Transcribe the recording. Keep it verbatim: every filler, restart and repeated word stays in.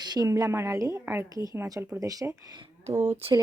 সিমলা মানালি আর কি, হিমাচল প্রদেশে। তো ছেলে।